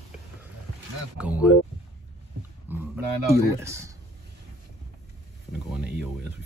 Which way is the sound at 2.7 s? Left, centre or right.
Centre.